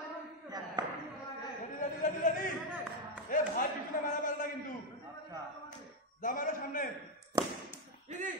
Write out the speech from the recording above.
Ready ready ready ready. এ ভাই, পিছনে মারা পারে না কিন্তু। যা মারো সামনে।